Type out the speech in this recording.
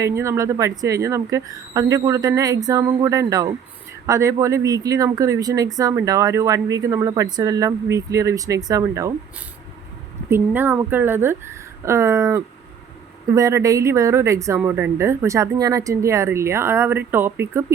കഴിഞ്ഞ് നമ്മളത് പഠിച്ചു കഴിഞ്ഞാൽ നമുക്ക് അതിന്റെ കൂടെ തന്നെ എക്സാമും കൂടെ ഉണ്ടാവും. അതേപോലെ വീക്ക്ലി നമുക്ക് റിവിഷൻ എക്സാം ഉണ്ടാവും. ആ ഒരു വൺ വീക്ക് നമ്മൾ പഠിച്ചതെല്ലാം weekly revision exam ഉണ്ടാവും. പിന്നെ നമുക്കുള്ളത് വേറെ ഡെയിലി വേറൊരു എക്സാം കൂടെ ഉണ്ട്. പക്ഷെ അത് ഞാൻ അറ്റൻഡ് ചെയ്യാറില്ല. അത് അവർ ടോപ്പിക്ക്.